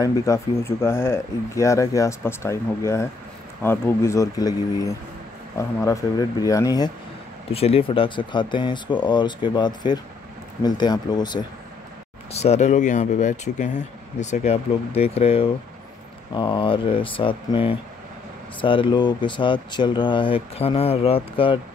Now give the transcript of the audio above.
Time भी काफ़ी हो चुका है, 11 के आसपास टाइम हो गया है और भूख भी ज़ोर की लगी हुई है और हमारा फेवरेट बिरयानी है। तो चलिए फटाक से खाते हैं इसको और उसके बाद फिर मिलते हैं आप लोगों से। सारे लोग यहाँ पे बैठ चुके हैं जैसे कि आप लोग देख रहे हो, और साथ में सारे लोगों के साथ चल रहा है खाना रात का।